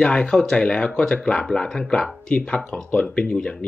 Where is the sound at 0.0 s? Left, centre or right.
Centre.